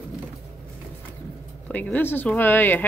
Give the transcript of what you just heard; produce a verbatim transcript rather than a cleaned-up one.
Like, this is why I